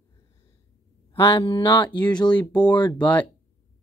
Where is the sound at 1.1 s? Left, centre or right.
Centre.